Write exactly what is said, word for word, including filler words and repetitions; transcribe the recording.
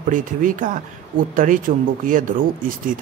पृथ्वी का उत्तरी चुंबकीय ध्रुव स्थित।